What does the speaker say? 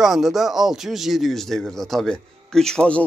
Şu anda da 600-700 devirde tabi. Güç fazla.